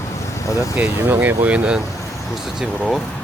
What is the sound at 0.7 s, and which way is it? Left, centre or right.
Speech, right.